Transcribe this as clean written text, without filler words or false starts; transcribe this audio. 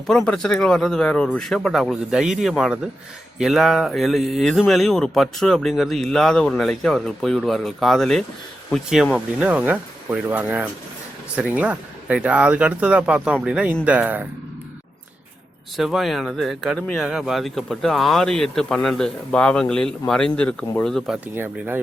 அப்புறம் பிரச்சனைகள் வர்றது வேற ஒரு விஷயம். பட் அவங்களுக்கு தைரியமானது எது மேலேயும் ஒரு பற்று அப்படிங்கிறது இல்லாத ஒரு நிலைக்கு அவர்கள் போய்விடுவார்கள். காதலே முக்கியம் அப்படின்னு அவங்க போயிடுவாங்க. சரிங்களா? ரைட். அதுக்கு அடுத்ததாக பார்த்தோம் அப்படின்னா இந்த செவ்வாயானது கடுமையாக பாதிக்கப்பட்டு 6, 8, 12 பாவங்களில் மறைந்திருக்கும் பொழுது பார்த்தீங்க அப்படின்னா.